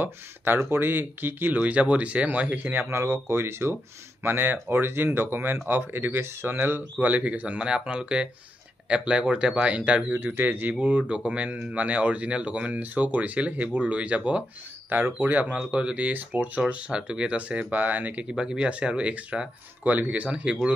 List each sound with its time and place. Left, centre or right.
0.7 s speech: right
1.6 s speech: right
2.9 s speech: right
7.0 s speech: right
10.3 s speech: right
10.8 s speech: right
14.9 s speech: right
16.1 s speech: right
18.3 s speech: centre